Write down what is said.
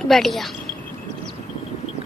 बढ़िया।